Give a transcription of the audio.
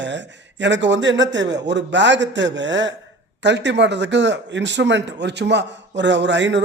எனக்கு வந்து என்ன தேவை? ஒரு பேகு தேவை, கழட்டி மாட்டுறதுக்கு இன்ஸ்ட்ருமெண்ட், ஒரு சும்மா ஒரு 500.